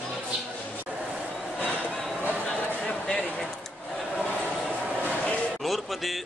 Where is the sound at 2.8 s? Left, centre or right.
Centre.